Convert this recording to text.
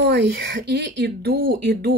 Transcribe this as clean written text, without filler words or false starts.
Ой, и иду, иду.